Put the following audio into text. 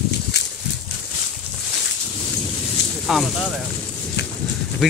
आम।